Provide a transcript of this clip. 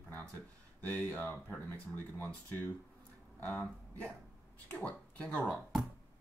Pronounce it. They apparently make some really good ones too. Yeah, just get one. Can't go wrong.